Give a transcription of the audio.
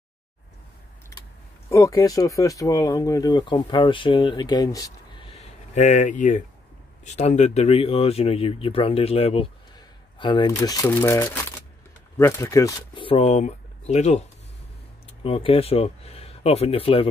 Okay, so first of all, I'm going to do a comparison against your standard Doritos, you know, your branded label, and then just some replicas from Lidl. Okay, so I don't think the flavour